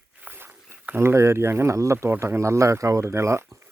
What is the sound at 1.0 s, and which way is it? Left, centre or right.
Speech, right.